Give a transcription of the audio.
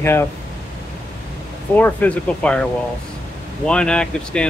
Have 4 physical firewalls, 1 active